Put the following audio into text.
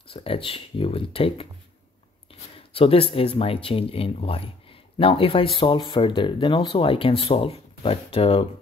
So h you will take. So this is my change in y. Now if I solve further, then also I can solve, but